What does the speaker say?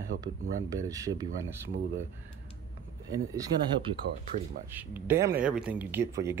Help it run better. It should be running smoother, and it's gonna help your car pretty much. Damn near everything you get for your